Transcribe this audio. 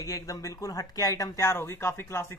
एकदम बिल्कुल हटके आइटम तैयार होगी, काफी क्लासिक।